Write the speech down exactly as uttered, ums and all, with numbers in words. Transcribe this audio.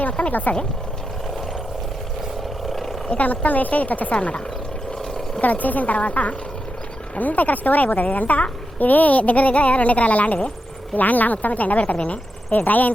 మొత్తం ఇట్లా వస్తుంది. ఇక్కడ మొత్తం వేస్టేజ్ ఇట్లా వచ్చేస్తుంది అనమాట. ఇక్కడ వచ్చేసిన తర్వాత ఎంత ఇక్కడ స్టోర్ అయిపోతుంది ఇదంతా. ఇది దగ్గర దగ్గర రెండు ఎకరాల ల్యాండ్ ఇది. ఈ ల్యాండ్లా మొత్తం ఇట్లా ఎండబెడతారు దీన్ని. ఇది డ్రై అయిన.